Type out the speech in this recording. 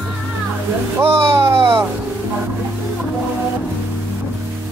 哇！